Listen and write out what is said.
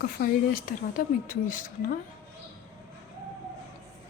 ఒక 5 డేస్ తర్వాత మీకు చూపిస్తున్నా.